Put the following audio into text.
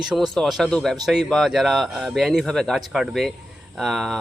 এই সমস্ত অসাধু ব্যবসায়ী বা যারা বেআইনিভাবে গাছ কাটবে,